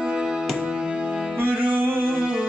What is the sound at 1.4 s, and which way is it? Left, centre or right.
Music, right.